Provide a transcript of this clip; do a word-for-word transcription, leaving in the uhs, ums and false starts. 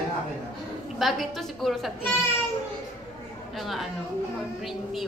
Bagay ito siguro sa tea. Yung ano, green tea.